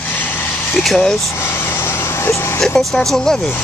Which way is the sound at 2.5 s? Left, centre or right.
Centre.